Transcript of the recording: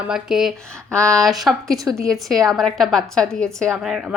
আমাকে সব কিছু দিয়েছে, আমার একটা বাচ্চা দিয়েছে, আমার।